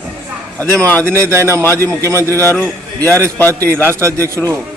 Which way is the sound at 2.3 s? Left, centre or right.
Right.